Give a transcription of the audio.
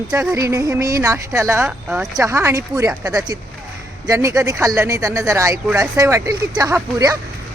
आमच्या घरी नेहमी नाश्त्याला चहा आणि पुऱ्या. कदाचित ज्यांनी कधी खाल्लं नाही त्यांना जरा ऐकून असंही वाटेल की चहा पुऱ्या.